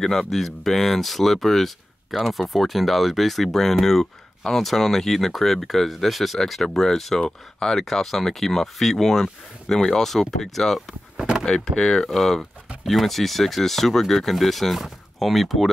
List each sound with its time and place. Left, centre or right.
0.0 s speech: centre
7.8 s speech: centre
11.4 s speech: centre